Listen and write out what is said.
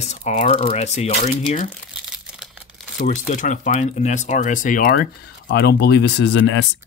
SR or SAR in here. So we're still trying to find an SR or SAR. I don't believe this is an